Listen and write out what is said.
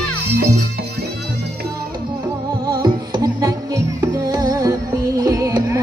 Nanging kepiye.